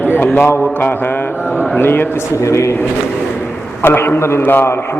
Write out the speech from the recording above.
அல்லாஹ்வுக்காக நியத்து செய்கிறேன். அல்ஹம்துலில்லாஹ்.